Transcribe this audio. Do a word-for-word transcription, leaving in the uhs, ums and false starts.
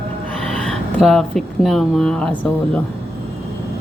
Traffic na, mga kasolo.